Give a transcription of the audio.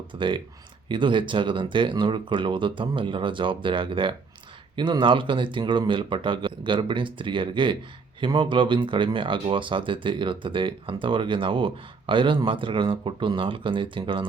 ಇದು ಹೆಚ್ಚಾಗದಂತೆ ನೋಡಿಕೊಳ್ಳುವುದು ತಮ್ಮೆಲ್ಲರ ಜವಾಬ್ದಾರಿಯಾಗಿದೆ. ಇನ್ನು 4ನೇ ತಿಂಗಳು ಮೇಲ್ಪಟ್ಟ ಗರ್ಭಿಣಿ ಸ್ತ್ರೀಯರಿಗೆ ಹಿಮೋಗ್ಲೋಬಿನ್ ಕಡಿಮೆ ಆಗುವ ಸಾಧ್ಯತೆ ಇರುತ್ತದೆ. ಅಂಥವರಿಗೆ ನಾವು ಐರನ್ ಮಾತ್ರೆಗಳನ್ನು ಕೊಟ್ಟು 4ನೇ ತಿಂಗಳ.